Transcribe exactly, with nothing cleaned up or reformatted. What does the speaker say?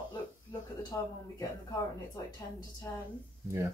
Look, look at the time when we get in the car and it's like ten to ten. Yeah.